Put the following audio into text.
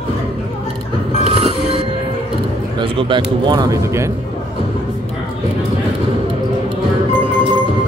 Let's go back to 100 again.